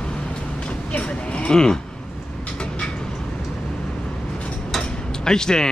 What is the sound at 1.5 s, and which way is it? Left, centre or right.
Speech, centre.